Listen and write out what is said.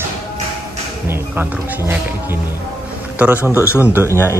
Ini konstruksinya kayak gini. Terus untuk sunduknya